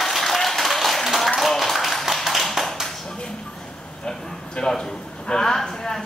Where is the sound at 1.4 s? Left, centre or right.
Centre.